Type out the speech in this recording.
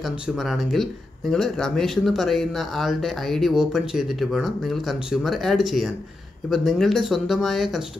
Consumer ആണെങ്കിൽ നിങ്ങൾ രമേശ് എന്ന് പറയുന്ന ആളുടെ ID open ചെയ്തിട്ട് വേണം നിങ്ങൾ കൺസ്യൂമർ ആഡ് ചെയ്യാൻ. ഇപ്പം നിങ്ങളുടെ സ്വന്തമായ